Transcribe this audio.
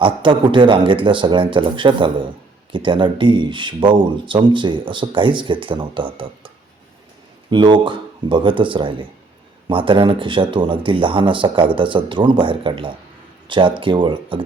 आत्ता कुठे रांगेतल्या सगळ्यांच्या लक्षात आलं की त्यानं डिश, बाऊल, चमचे असं काहीच घेतलं नव्हतं हातात. लोक बघतच राहिले. म्हाताऱ्यानं खिशातून अगदी लहान असा कागदाचा द्रोण बाहेर काढला, ज्यात केवळ अगदी.